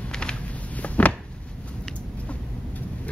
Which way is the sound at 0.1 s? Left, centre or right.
Centre.